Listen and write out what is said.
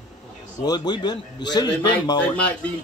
Well, the city's been mowing. They might be.